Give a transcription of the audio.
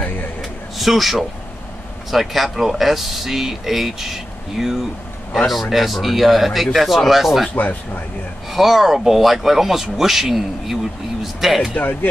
Schussel. It's like capital S-C-H-U-S-S-E. I think that's the last night. Last night, yeah. Horrible, like almost wishing he was dead.